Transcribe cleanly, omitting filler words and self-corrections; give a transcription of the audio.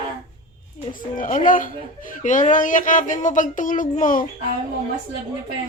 Yes nga. Ala, yun lang yakapin mo pagtulog mo. Ay mo, mas love niya pa yung